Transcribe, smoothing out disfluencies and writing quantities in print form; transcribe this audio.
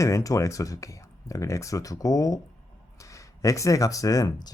왼쪽을 x로 둘게요. 여기를 x로 두고 x의 값은